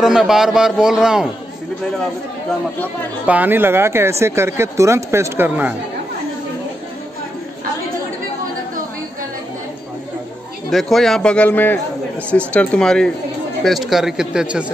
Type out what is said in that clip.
मैं बार बार बोल रहा हूँ, पानी लगा के ऐसे करके तुरंत पेस्ट करना है। देखो यहाँ बगल में सिस्टर तुम्हारी पेस्ट कर रही कितने अच्छे से।